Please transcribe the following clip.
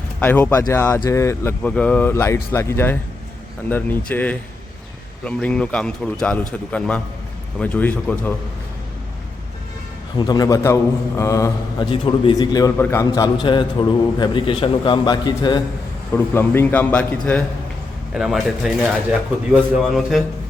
I hope આજે લગભગ lights લાગી જાય અંદર. નીચે પ્લમ્બિંગનું કામ થોડું ચાલુ છે દુકાનમાં, તમે જોઈ શકો છો. હું તમને બતાવું, હજી થોડું બેઝિક લેવલ પર કામ ચાલુ છે, થોડું ફેબ્રિકેશનનું કામ બાકી છે, થોડું પ્લમ્બિંગ કામ બાકી છે. એના માટે થઈને આજે આખો દિવસ જવાનો છે.